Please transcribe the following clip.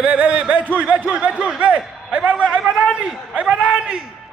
Ve, ve, ve, ve, Chuy, ve, Chuy, ve, Chuy, ve. Ahí va, güey, ahí va Dani, ahí va Dani.